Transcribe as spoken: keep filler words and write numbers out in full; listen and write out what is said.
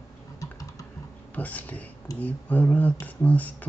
Последний парад на сто.